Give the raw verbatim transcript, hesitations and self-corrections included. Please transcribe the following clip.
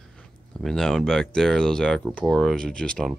I mean, that one back there, those Acroporas are just on